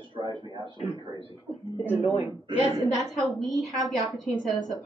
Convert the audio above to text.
Just drives me absolutely crazy. It's annoying. Yes, and that's how we have the opportunity to set us up.